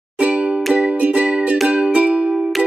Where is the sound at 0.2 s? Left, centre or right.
Right.